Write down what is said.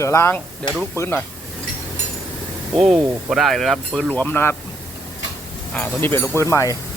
ดี๋ยวล้าง เดี๋ยวดูลูกปืนหน่อย โอ้ก็ได้เลยครับ ปืนหลวมนะครับ ตัวนี้เปลี่ยนลูกปืนใหม่